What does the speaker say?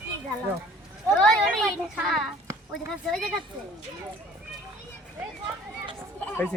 ওই ওই খা, ওই দেখাচ্ছে, ওই দেখাচ্ছে।